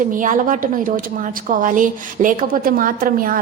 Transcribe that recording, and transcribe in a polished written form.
మీ అలవాటును ఈరోజు మార్చుకోవాలి. లేకపోతే మాత్రం మీ